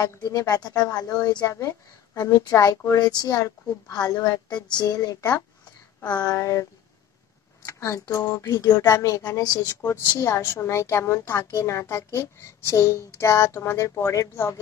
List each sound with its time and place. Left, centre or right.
0.0 s speech: left
3.0 s speech: left
3.4 s a woman's voice: left
4.5 s a sound: left
6.0 s speech: left
6.3 s a woman's voice: left